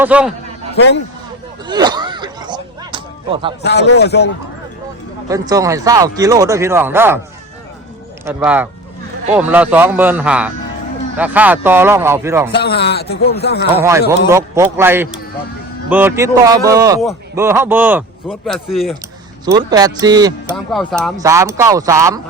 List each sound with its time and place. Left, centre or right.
0.0 s speech: centre
0.8 s a man's voice: left
1.6 s a sound: centre
3.6 s a man's voice: left
5.3 s speech: centre
8.2 s speech: centre
12.5 s a man's voice: left
13.7 s speech: centre
19.5 s speech: centre
20.7 s speech: centre